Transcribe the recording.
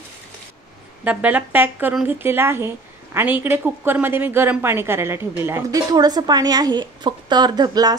डब्याला पॅक करून घेतलेला आहे आणि इकडे कुकरमध्ये मी गरम पाणी करायला ठेवलेलं आहे. अगदी थोडंसं पाणी आहे, फक्त अर्ध ग्लास.